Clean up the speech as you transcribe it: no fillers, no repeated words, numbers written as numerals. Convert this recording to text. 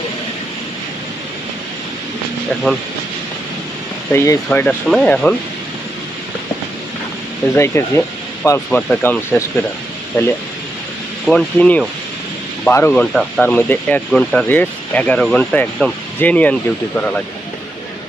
এখন তাই এই 6টার সময় এখন যাইতেছি 5 মারতে কাম শেষ করে। তাহলে কন্টিনিউ 12 ঘন্টা, তার মধ্যে 1 ঘন্টা রেস্ট, 11 ঘন্টা একদম জেনিয়ান ডিউটি করা লাগে।